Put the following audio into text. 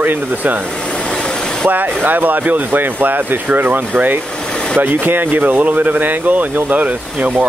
Into the sun. Flat, I have a lot of people just laying flat, they screw it, it runs great. But you can give it a little bit of an angle and you'll notice, you know, more